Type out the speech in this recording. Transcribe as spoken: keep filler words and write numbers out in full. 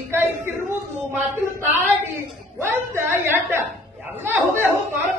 ಕೈ ತಿರುವುದು, ಮಾತಿನ ತಾಡಿ, ಒಂದ ಎಡ್ಡ ಎಲ್ಲ ಹುಬೆ ಹೂ.